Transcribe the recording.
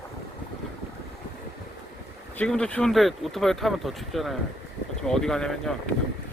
지금도 추운데 오토바이 타면 더 춥잖아요. 지금 어디 가냐면요.